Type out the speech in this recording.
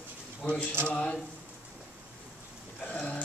Works hard.